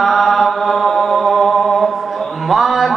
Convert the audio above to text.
ما.